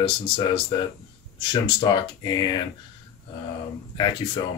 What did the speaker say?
Edison says that shim stock and AccuFilm